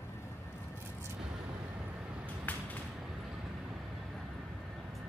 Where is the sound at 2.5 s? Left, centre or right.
Left.